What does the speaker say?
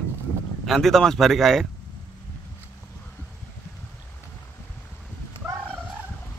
Nanti to Mas Bari kae.